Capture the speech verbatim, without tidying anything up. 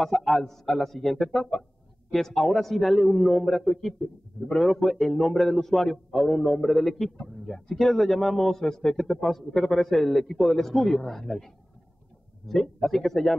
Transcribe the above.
Pasa al- a la siguiente etapa, que es ahora sí dale un nombre a tu equipo. El primero fue el nombre del usuario, ahora un nombre del equipo. Ya. Si quieres le llamamos, este, ¿qué te, pas- qué te parece el equipo del estudio? Ándale. ¿Sí? Así que se llama.